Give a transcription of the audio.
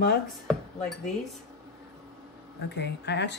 Mugs like these. Okay, I actually